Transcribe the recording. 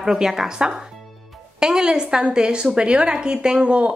Propia casa. En el estante superior aquí tengo